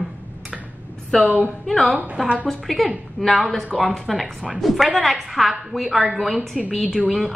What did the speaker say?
So, you know, the hack was pretty good. Now let's go on to the next one. For the next hack, we are going to be doing